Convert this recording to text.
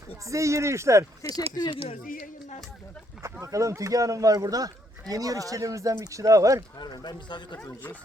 Size iyi yürüyüşler. Teşekkür ediyoruz. İyi yayınlar size. Bakalım Tüge Hanım var burada. Yeni yarışçılarımızdan bir kişi daha var. Merhaba, ben misafir katılımcıyım.